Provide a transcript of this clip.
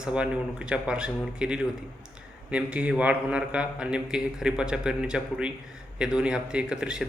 निवडणुकीच्या पार्श्वभूमीवर केलेली होती. नेमकी ही वाढ होणार का आणि नेमके हे खरीपाच्या पेरणीच्या पूर्वी हे दोन्ही हप्ते एकत्रित?